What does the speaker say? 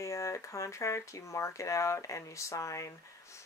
contract, you mark it out and you sign.